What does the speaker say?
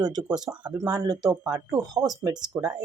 రోజు కోసం అభిమానులతో పాటు హౌస్ మేట్స్ కూడా.